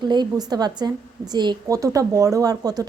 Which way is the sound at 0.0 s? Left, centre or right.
Centre.